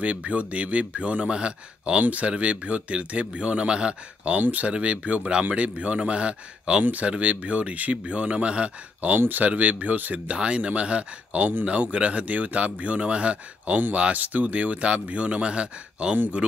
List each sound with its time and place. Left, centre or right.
0.0 s speech: right
6.8 s speech: right